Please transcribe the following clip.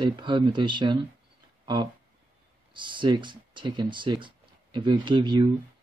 A permutation of 6 taken 6. It will give you